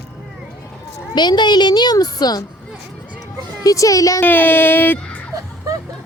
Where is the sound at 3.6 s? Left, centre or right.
Left.